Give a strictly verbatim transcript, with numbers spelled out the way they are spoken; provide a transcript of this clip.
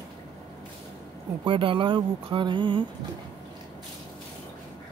ऊपर डाला है वो खा रहे हैं।